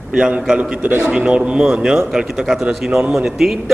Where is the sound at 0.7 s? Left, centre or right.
Right.